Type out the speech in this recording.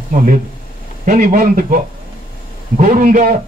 లేదు. కానీ ఇవాళ గౌరవంగా.